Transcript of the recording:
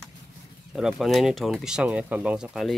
Sarapannya ini daun pisang ya, gampang sekali.